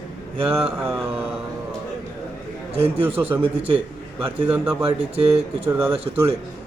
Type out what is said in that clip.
ह्या जयंती उत्सव समितीचे भारतीय जनता पार्टीचे किशोरदादा शितोळे.